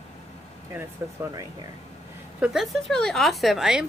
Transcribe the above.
And it's this one right here. So this is really awesome. I am